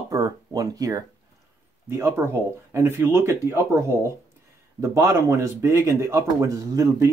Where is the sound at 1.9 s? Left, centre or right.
Right.